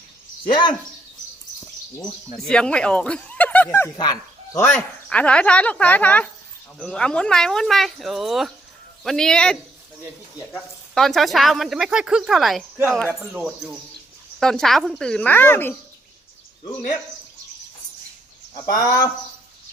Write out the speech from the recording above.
เสียงโอ้ เสียงไม่ออก เรียกขี้ขานถอย อ่ะถอยถอยลูกถอยถอย เอาหมุนใหม่หมุนใหม่โอ้วันนี้ไอ้ นักเรียนขี้เกียจครับ ตอนเช้าเช้าๆมันจะไม่ค่อยคึกเท่าไหร่ เครื่องแบบมันโหลดอยู่ ตอนเช้าเพิ่งตื่นมานี่ ลุงเนี้ยอ่ะเปล่า